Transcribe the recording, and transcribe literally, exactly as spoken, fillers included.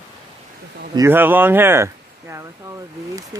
You have long hair. Yeah, with all of these.